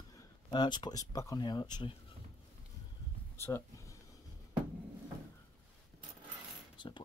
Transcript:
Just put this back on here actually. So put